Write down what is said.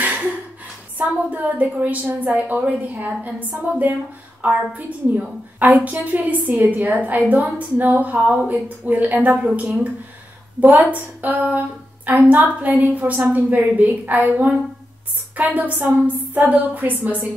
Some of the decorations I already had and some of them are pretty new. I can't really see it yet. I don't know how it will end up looking, but I'm not planning for something very big. I want kind of some subtle Christmas in